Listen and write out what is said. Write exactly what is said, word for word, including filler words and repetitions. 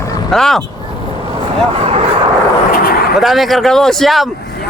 Ano? Madami karga mo, siyam.